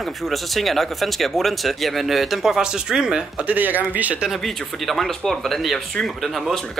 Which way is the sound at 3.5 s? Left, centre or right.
Right.